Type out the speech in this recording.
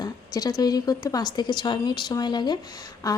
যেটা তৈরি করতে 5 থেকে 6 মিনিট সময় লাগে। আর